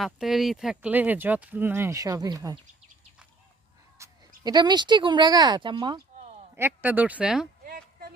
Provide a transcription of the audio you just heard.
হাতেরই থাকলে যত্নে সবই হয়। এটা মিষ্টি কুমড়া গাছ আম্মা, একটা ধরছে। হ্যাঁ?